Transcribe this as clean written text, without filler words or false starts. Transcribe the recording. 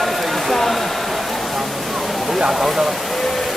3啊，唔好29得啦。